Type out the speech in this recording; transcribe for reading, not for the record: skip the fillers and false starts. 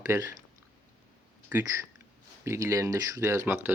Amper güç bilgilerini de şurada yazmaktadır.